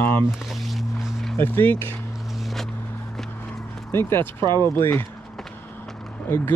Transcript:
I think that's probably a